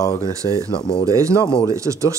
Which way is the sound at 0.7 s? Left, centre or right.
Left.